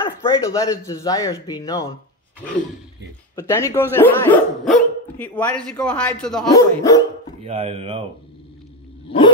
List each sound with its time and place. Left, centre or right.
0.0 s speech: centre
3.3 s speech: centre
6.5 s speech: centre
7.4 s speech: right